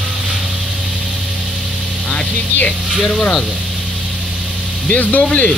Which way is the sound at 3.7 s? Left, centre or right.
Right.